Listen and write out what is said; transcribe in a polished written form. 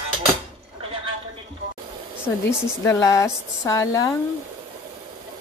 Magandang hapon din po. So this is the last salang.